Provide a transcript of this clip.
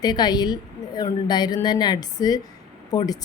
കയ്യിൽ ഉണ്ടായിരുന്ന നട്ട്സ് പൊടിച്ച്.